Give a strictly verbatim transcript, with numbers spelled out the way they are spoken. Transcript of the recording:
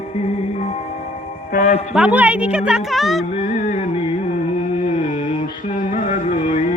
বাবু, এইদিকে তাকা।